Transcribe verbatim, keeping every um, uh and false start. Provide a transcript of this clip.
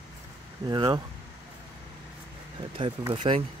You know, that type of a thing.